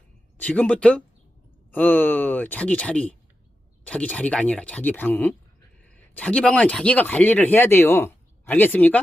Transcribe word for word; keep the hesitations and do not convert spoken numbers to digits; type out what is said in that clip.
지금부터 어 자기 자리, 자기 자리가 아니라 자기 방, 자기 방은 자기가 관리를 해야 돼요. 알겠습니까?